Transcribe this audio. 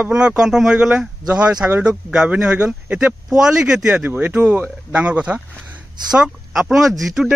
আপোনাৰ কনফাৰ্ম হৈ গ'লে যে হয় ছাগলীটো গাভিনী হৈ গ'ল। এতিয়া পোৱালি কেতিয়া দিব, এইটো ডাঙৰ কথা। চাওক, আপোনাৰ যিটো।